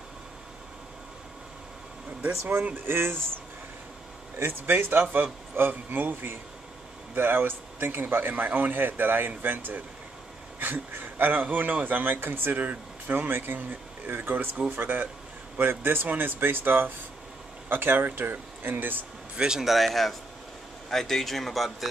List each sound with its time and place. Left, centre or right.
2.2 s speech: right
4.4 s speech: right
19.3 s a man's voice: centre
19.6 s speech: centre